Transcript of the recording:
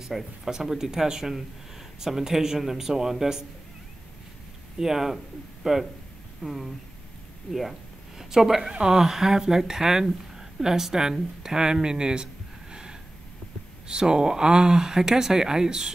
Like, for example, detection, segmentation, and so on. That's, yeah, but yeah. So, but I have like less than 10 minutes. So I guess I